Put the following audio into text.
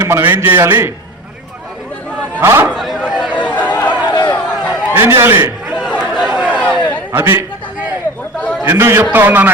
మనం ఏం చేయాలి? ఏం చేయాలి? అది ఎందుకు చెప్తా ఉన్నాను.